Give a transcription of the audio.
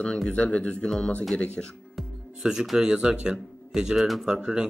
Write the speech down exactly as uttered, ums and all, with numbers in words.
Güzel ve düzgün olması gerekir. Sözcükleri yazarken hecelerin farklı renk.